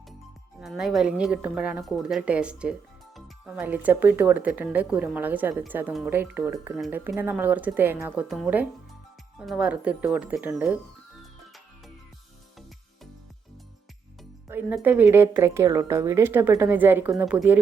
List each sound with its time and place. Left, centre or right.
0.6 s speech: centre
14.4 s speech: centre